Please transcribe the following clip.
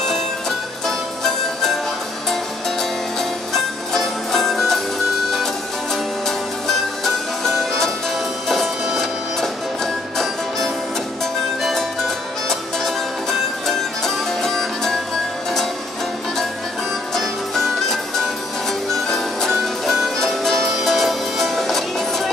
(no speech)